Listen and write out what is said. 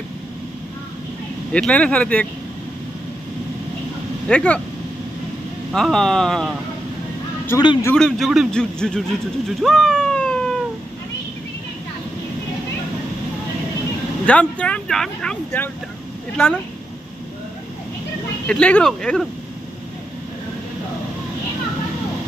ఎట్లయినా సరే ఎక్కు. జుగుడుం జుగుడుం జుగుడుం జు జు జు జు జు జు జు. Jump jump jump jump jump jump. ఇట్లాను ఎట్లా ఎగురు ఎగురు.